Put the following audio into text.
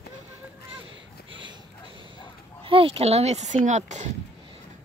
Ay, kalami sa singot.